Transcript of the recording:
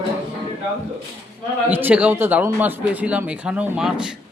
ইচ্ছেগাঁওতে দারুণ মাছ পেয়েছিলাম, এখানেও মাছ।